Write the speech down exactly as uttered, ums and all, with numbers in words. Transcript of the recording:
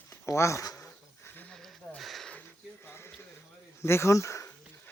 Wow, দেখুন।